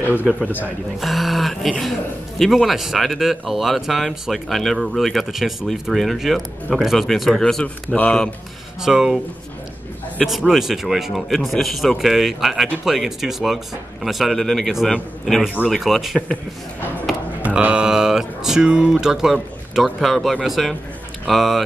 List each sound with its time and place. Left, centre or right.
0.0 s speech: left
1.0 s a man's voice: centre
8.8 s speech: centre
10.2 s a man's voice: centre
17.4 s a man's voice: centre